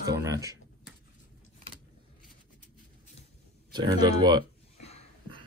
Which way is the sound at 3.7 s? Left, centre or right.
Centre.